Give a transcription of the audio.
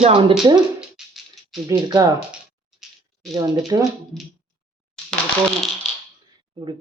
வந்துட்டு இப்படி இருக்கா, இதை வந்துட்டு இப்படி போடணும். இப்படி.